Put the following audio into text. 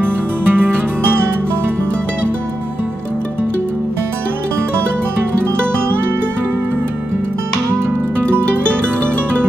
(no speech)